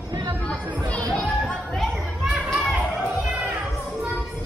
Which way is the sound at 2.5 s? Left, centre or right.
Centre.